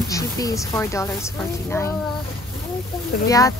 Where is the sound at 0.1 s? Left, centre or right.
Centre.